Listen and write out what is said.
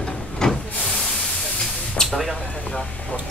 扉の先は。